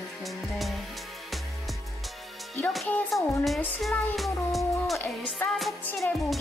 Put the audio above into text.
좋은데. 이렇게 해서 오늘 슬라임으로 엘사 색칠해보기.